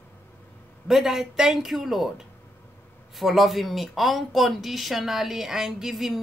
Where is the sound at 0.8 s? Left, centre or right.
Centre.